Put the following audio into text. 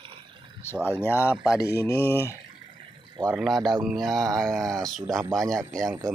Soalnya padi ini warna daunnya sudah banyak yang